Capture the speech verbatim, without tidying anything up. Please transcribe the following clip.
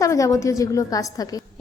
তবে যাবতীয় যেগুলো কাজ থাকে।